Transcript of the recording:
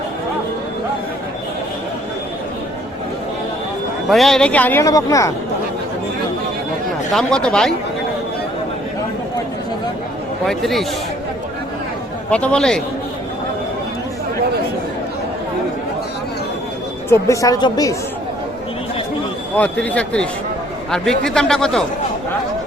ভাইয়া, এটা কি আরিয়ানা বকনা? বকনা। দাম কত ভাই? 35। কত বলে? 24, 24.5। ও, 30 31। আর বিক্রির দামটা কত?